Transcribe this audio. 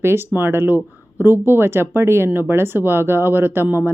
Paste ಮಾಡಲು ರುಬ್ಬುವ ಚಪ್ಪಡಿಯನ್ನು ಬಳಸುವಾಗ ಅವರು ತಮ್ಮ.